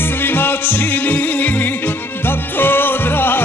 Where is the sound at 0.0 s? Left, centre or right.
Left.